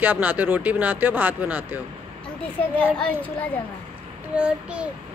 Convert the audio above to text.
क्या बनाते हो? रोटी बनाते हो, भात बनाते हो? चूल्हा जला। रोटी।